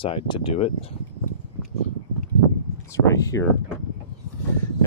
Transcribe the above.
Side to do it. It's right here.